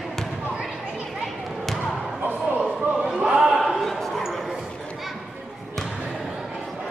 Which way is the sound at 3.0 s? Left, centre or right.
Centre.